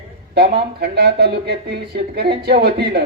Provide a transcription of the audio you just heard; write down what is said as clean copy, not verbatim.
तमाम खंडाळा तालुक्यातील शेतकऱ्यांच्या वतीनं.